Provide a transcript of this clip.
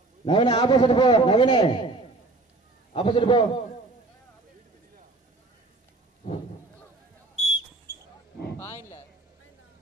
நவீன ஆப்போசிட் போ, நவீனே ஆப்போசிட் போ. பாயிண்ட்ல.